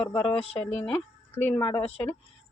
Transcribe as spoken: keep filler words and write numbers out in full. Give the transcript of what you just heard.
ಅವ್ರು ಬರೋ ಅಷ್ಟರಲ್ಲಿನೇ, ಕ್ಲೀನ್ ಮಾಡೋ ಅಷ್ಟರಲ್ಲಿ.